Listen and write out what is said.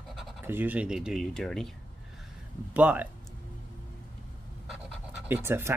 Because usually they do you dirty. But it's a